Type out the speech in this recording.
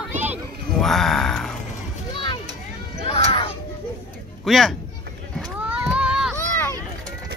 Wow. Kuya.